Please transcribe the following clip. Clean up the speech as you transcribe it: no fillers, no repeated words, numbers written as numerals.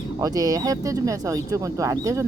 어제 하엽 떼주면서 이쪽은 또 안 떼줬.